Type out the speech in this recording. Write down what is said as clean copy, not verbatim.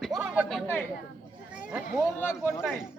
ஊர்லக்கோட்டை.